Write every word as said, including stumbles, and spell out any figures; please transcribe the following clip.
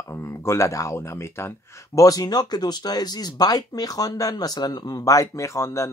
گله دعو نمیتن. باز اینا که دوستای عزیز بیت می‌خواندن، مثلا بیت می‌خواندن.